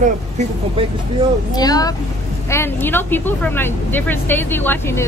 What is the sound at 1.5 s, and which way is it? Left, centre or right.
Speech, centre.